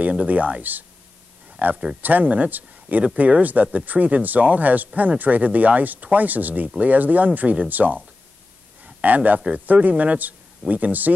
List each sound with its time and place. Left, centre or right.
0.0 s a man's voice: right